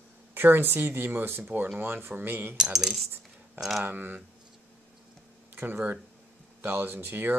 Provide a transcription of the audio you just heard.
Currency, the most important one for me, at least. Convert dollars into euro.